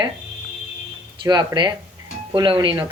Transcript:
જો આપણે ફુલવણીનો.